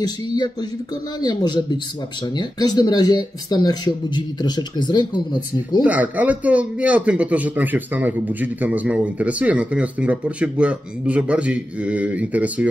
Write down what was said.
I jakość wykonania może być słabsza, nie? W każdym razie w Stanach się obudzili troszeczkę z ręką w nocniku. Tak, ale to nie o tym, bo to, że tam się w Stanach obudzili, to nas mało interesuje. Natomiast w tym raporcie była dużo bardziej interesująca.